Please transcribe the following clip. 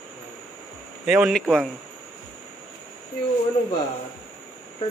Ini unik, Bang. Yo, anu ba?